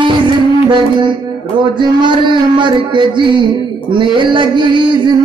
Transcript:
जिंदगी, रोज मर मर के जीने लगी।